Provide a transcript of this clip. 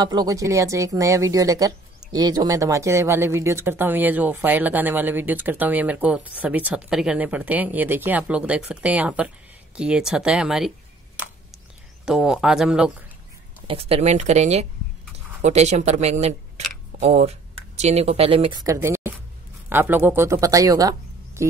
आप लोगों के लिए आज एक नया वीडियो लेकर। ये जो मैं धमाके वाले वीडियोज करता हूँ, ये जो फायर लगाने वाले वीडियोज करता हूँ, ये मेरे को सभी छत पर ही करने पड़ते हैं। ये देखिए, आप लोग देख सकते हैं यहाँ पर कि ये छत है हमारी। तो आज हम लोग एक्सपेरिमेंट करेंगे, पोटेशियम परमैंगनेट और चीनी को पहले मिक्स कर देंगे। आप लोगों को तो पता ही होगा कि।